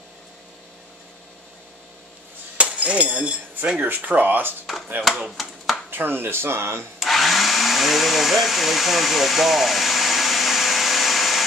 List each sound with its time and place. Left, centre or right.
2.5 s a sound: right
3.8 s speech: right
5.1 s speech: centre
5.9 s speech: right
7.0 s blender: centre